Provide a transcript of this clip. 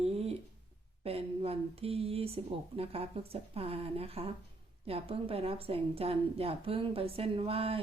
นี้ เป็นวันที่ 26 นะคะพฤษภานะคะ อย่าเพิ่งไปรับแสงจันทร์ อย่าเพิ่งไปเส้นไหว้